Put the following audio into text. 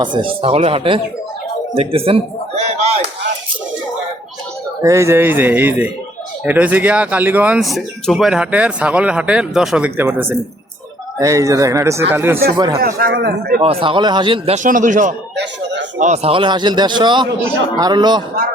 আছে ছাগলের হাটে দেখতেছেন। এই যে এই যে এই যে এটা হচ্ছে গিয়া কালীগঞ্জ চুপাইর হাটের ছাগলের হাটের দর্শক দেখতে পারতেছেন। এই যে দেখেন, এটা হচ্ছে কালীগঞ্জ চুপাইর হাট। ও ছাগলের হাসিল 150 না 200? ও ছাগলের হাসিল 150। আর হলো।